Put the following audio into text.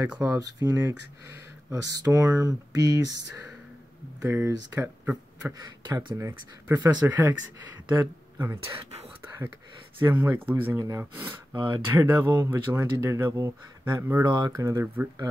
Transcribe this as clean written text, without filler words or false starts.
Cyclops, Phoenix, a Storm, Beast. There's Captain X, Professor X, Deadpool, what the heck? See, I'm like losing it now. Daredevil, Vigilante Daredevil, Matt Murdock, another.